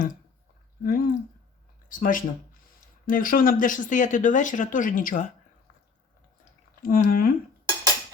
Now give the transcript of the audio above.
Смачно. Ну, якщо вона буде ще стояти до вечора, теж нічого. Угу.